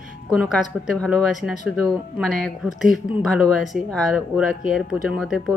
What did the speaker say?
কোনো কাজ করতে ভালোবাসি না, শুধু মানে ঘুরতেই ভালোবাসি। আর ওরা কি আর পুজোর মধ্যে।